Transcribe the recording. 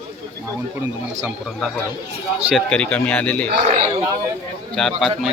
मागून पुढून तुम्हाला संपूर्ण दाखवतो. शेतकरी कमी आलेले, 4-5 महिने.